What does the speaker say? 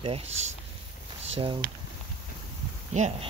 This. So, yeah.